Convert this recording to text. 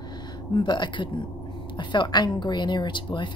But I couldn't. I felt angry and irritable. I